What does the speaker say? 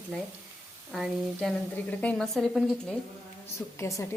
घेतला आहे आणि त्यानंतर इकडे काही मसाले पण घेतले सुक्यासाठी.